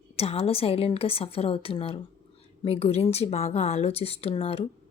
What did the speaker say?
చాలా సైలెంట్గా సఫర్ అవుతున్నారు. మీ గురించి బాగా ఆలోచిస్తున్నారు.